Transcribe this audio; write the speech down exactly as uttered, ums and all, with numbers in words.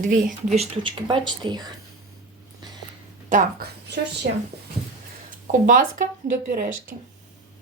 Дві, дві штучки, бачите їх? Так, що ще? Ковбаска до пюрешки.